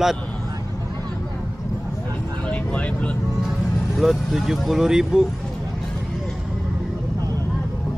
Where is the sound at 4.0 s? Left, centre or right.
Centre.